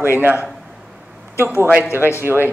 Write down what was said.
Ena, tou pou et retire.